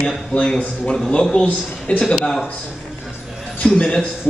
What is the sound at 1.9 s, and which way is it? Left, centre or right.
Speech, left.